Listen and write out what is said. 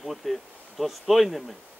Бути достойними.